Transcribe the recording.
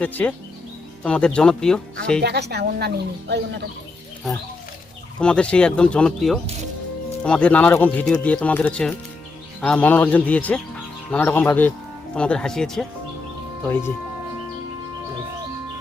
হচ্ছে তোমাদের জনপ্রিয় সেই দেখাস না, ওন্না নেই, ওই ওন্নাটা। হ্যাঁ, তোমাদের সেই একদম জনপ্রিয়, তোমাদের নানা রকম ভিডিও দিয়ে তোমাদের হচ্ছে মনোরঞ্জন দিয়েছে, নানা রকমভাবে তোমাদের হাসিয়েছে। তো এই যে।